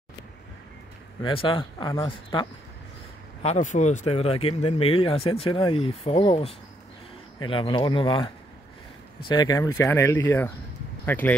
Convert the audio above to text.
Hvad så, Anders Dam? Har du fået stavet dig igennem den mail, jeg har sendt til dig i forgårs? Eller hvornår det nu var? Jeg sagde, at jeg gerne vil fjerne alle de her reklamer.